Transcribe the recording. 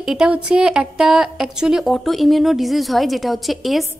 এটা হচ্ছে একটা actually auto immuno disease হয়, যেটা হচ্ছে।